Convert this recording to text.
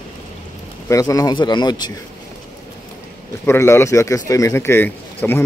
Apenas son las 11 de la noche. Es por el lado de la ciudad que estoy. Me dicen que estamos en